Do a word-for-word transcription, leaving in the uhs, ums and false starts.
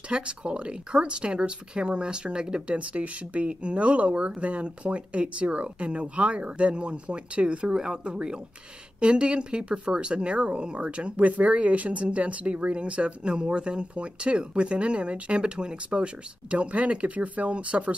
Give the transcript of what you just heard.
Text quality. Current standards for camera master negative density should be no lower than zero point eight zero and no higher than one point two throughout the reel. N D and P prefers a narrower margin with variations in density readings of no more than zero point two within an image and between exposures. Don't panic if your film suffers